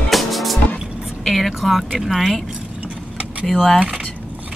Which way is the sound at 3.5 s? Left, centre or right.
Centre.